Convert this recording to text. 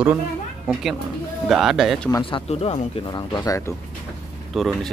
Turun mungkin nggak ada ya, cuman satu doang mungkin orang tua saya tuh turun di sini.